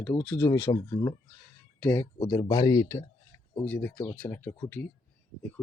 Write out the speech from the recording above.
এটা উঁচু জমি সম্পূর্ণ ট্যাগ, ওদের বাড়ি এটা। ওই যে দেখতে পাচ্ছেন একটা খুঁটি, এই।